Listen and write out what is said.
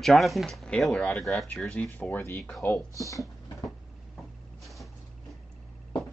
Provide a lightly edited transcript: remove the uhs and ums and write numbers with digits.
Jonathan Taylor autographed jersey for the Colts.